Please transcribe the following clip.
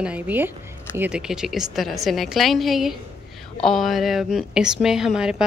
बनाई हुई है। ये देखिए जी, इस तरह से नेकलाइन है ये। और इसमें हमारे पास।